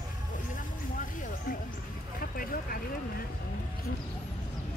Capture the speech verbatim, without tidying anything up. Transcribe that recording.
Oh iya, namun moal ieu. Apa dua kali we, Mak.